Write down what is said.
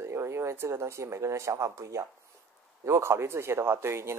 因为这个东西每个人想法不一样。如果考虑这些的话，对于您。